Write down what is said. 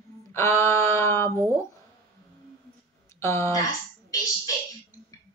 Wo? Das Besteck.